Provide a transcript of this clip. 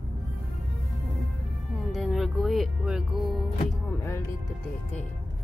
And then we're going home early today kay.